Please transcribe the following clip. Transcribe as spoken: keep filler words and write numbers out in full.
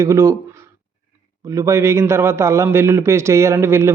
ఉల్లిపాయ వేగిన తర్వాత అల్లం వెల్లుల్లి పేస్ట్ వేయాలండి. వెల్లు.